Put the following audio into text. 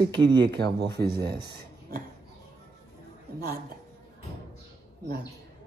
Você queria que a avó fizesse? Nada. Nada.